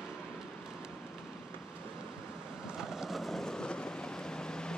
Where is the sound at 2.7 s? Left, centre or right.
Centre.